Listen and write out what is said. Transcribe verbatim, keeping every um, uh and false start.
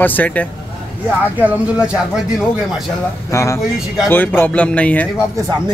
Set है। ये आके अल्हम्दुलिल्लाह चार पाँच दिन हो गए माशाल्लाह, हाँ, हाँ। कोई शिकायत कोई प्रॉब्लम नहीं है। देखो आपके सामने।